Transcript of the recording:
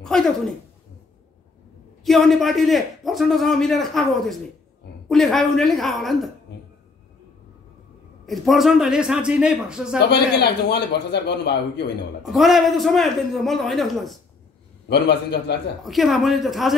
खै त थुने के अन्य पार्टीले प्रचण्डसँग मिलेर खाएको हो? त्यसले उसले खायो, उनीहरूले खायो होला नि त। यदि प्रचण्डले साँच्चै नै भ्रष्टाचार तपाईँलाई के लाग्छ, उहाँले भ्रष्टाचार गर्नुभएको कि होइन होला? गरे भए त समय हेर्दैन, मलाई त होइन जस्तो लाग्छ। गर्नुभएको छैन जस्तो लाग्छ? के थाहा, मैले त थाहा।